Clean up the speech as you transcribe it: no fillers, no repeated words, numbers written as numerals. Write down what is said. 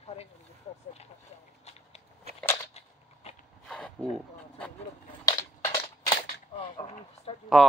Putting and your full swing putt down. Ooh. When you start doing